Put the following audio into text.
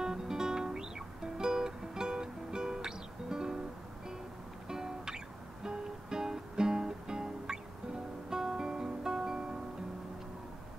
(no speech)